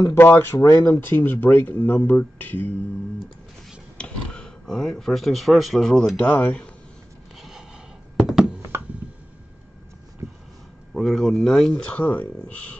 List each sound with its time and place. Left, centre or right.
0.1 s speech: left
4.0 s speech: centre
6.1 s speech: centre
8.2 s a sound: centre
10.2 s a sound: right
10.9 s speech: centre
11.7 s speech: centre